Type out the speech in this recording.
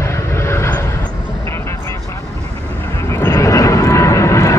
(no speech)